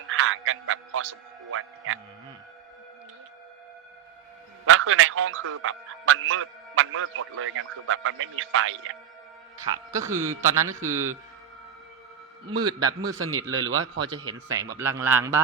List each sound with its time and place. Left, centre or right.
0.1 s a man's voice: right
4.6 s a man's voice: right
9.9 s speech: centre
10.4 s speech: right
10.7 s speech: centre
12.5 s a man's voice: centre
13.1 s a man's voice: right
14.4 s a man's voice: centre